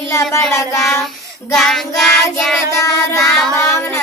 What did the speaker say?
నిలబడగా గంగా జలధార భావన.